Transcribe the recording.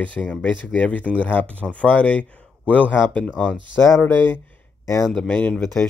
And basically everything that happens on Friday will happen on Saturday, and the main invitation.